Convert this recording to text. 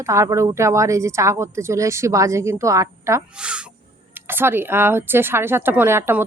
তারপরে উঠে আবার এই যে চা করতে চলে এসেছি, বাজে কিন্তু 8টা, সরি হচ্ছে 7:30 7:45 মতো।